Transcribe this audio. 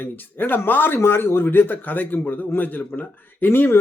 ஏன்னா மாறி மாறி ஒரு விடயத்தை கதைக்கும் பொழுது உண்மை சொல்லப்போனா இனியும்.